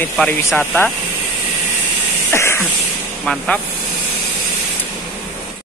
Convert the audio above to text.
Pariwisata. Mantap.